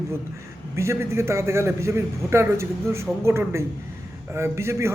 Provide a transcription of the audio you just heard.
বিজেপির দিকে তাকাতে গেলে বিজেপির ভোটার রয়েছে কিন্তু সংগঠন নেই। বিজেপি।